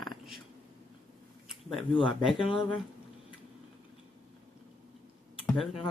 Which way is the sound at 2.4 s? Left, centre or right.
Centre.